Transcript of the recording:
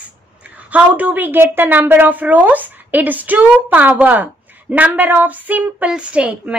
How do we get the number of rows? It is 2 power number of simple statements.